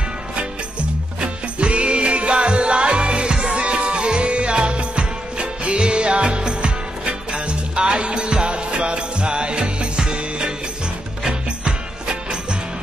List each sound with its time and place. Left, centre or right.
1.6 s music: right
11.6 s music: right